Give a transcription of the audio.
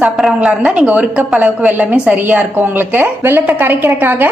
சாப்பிட்றவங்களா இருந்தா நீங்க 1 கப் அளவுக்கு வெல்லமே சரியா இருக்கும் உங்களுக்கு. வெல்லத்தை கரைக்கிறக்காக